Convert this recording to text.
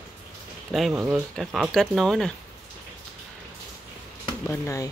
Đây mọi người, các ngõ kết nối nè. Bên này.